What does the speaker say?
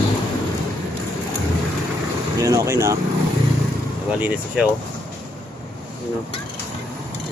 Yan, okay na. Diba, linis na siya, oh. Yun, oh.